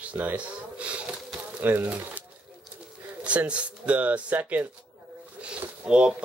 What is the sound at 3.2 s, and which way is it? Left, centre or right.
Speech, centre.